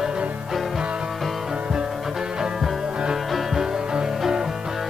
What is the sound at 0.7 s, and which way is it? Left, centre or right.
Music, centre.